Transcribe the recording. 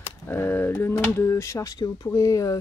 Le nombre de charges que vous pourrez